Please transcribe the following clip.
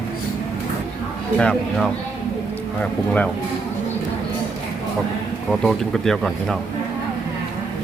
แซ่บพี่น้อง ปรุงแล้ว ขอตัวกินก๋วยเตี๋ยวก่อนพี่น้อง.